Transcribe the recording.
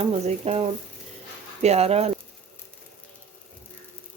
मज़े का और प्यारा।